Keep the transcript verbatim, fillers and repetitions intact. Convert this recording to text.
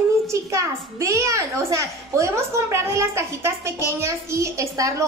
Mis chicas, vean, o sea, podemos comprar de las cajitas pequeñas y estarlo